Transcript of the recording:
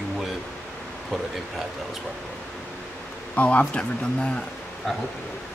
You wouldn't put an impact on a spark plug. Oh, I've never done that. I hope you don't.